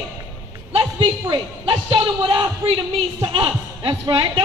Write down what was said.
Let's be free. Let's show them what our freedom means to us. That's right.